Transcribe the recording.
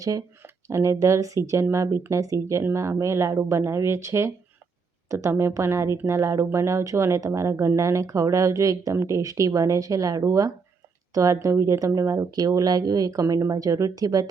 છે અને દર સિઝનમાં, બીટના સિઝનમાં અમે લાડુ બનાવીએ છીએ. તો તમે પણ આ રીતના લાડુ બનાવજો અને તમારા ઘરનાને ખવડાવજો. એકદમ ટેસ્ટી બને છે લાડુ આ. તો આજનો વિડીયો તમને મારો કેવો લાગ્યો એ કમેન્ટમાં જરૂરથી બતાવો.